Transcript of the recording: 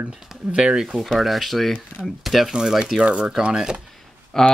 Very cool card, actually. I definitely like the artwork on it.